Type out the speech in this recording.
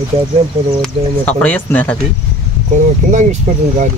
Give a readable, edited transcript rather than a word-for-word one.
చేద్దాం పోతే వద్దాం. అప్పుడు చేస్తున్నారు అది. కింద విడిచిపెడుతుంది గాలి.